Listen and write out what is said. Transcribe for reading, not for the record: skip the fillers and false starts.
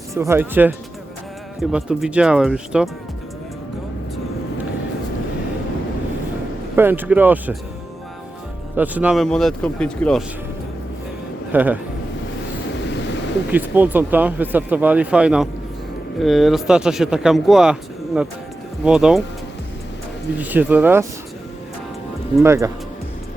Słuchajcie, chyba tu widziałem już to. 5 groszy. Zaczynamy monetką 5 groszy. Hehe. Póki z puncą tam wystartowali, fajno. Roztacza się taka mgła nad wodą. Widzicie teraz? Mega.